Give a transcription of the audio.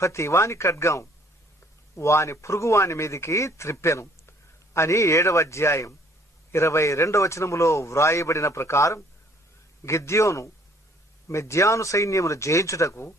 ప్రతి వాని ఖడ్గం వాని పొరుగువాని మీదికి త్రిప్పెను అని 7వ అధ్యాయం 22వ వచనములో వ్రాయబడిన ప్రకారం గిద్యోను మిద్యాను సైన్యమును జయించుటకు.